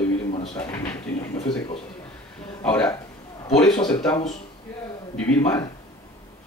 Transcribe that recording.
Vivir en Buenos Aires, me ofrece cosas. Ahora, por eso aceptamos vivir mal.